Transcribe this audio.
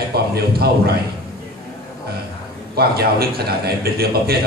ความเร็วเท่าไหร่ กว้างยาวลึกขนาดไหนเป็นเรือประเภท